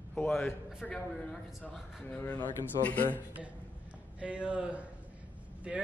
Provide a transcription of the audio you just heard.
Hawaii. I forgot we were in Arkansas. Yeah, we're in Arkansas today. Yeah. Hey,